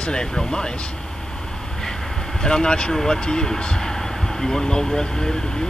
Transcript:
Resonate real nice, and I'm not sure what to use. You want an old resonator to use?